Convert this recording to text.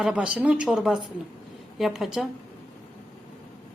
Arabaşının çorbasını yapacağım.